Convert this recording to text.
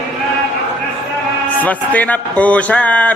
Swasti నః Pusha.